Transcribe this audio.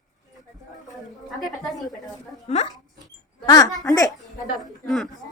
అమ్మా? అంతే.